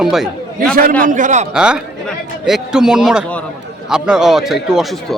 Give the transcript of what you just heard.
ভাই। কিসের মন খারাপ? হ্যাঁ, একটু মন মরা আপনার। ও আচ্ছা, একটু অসুস্থ।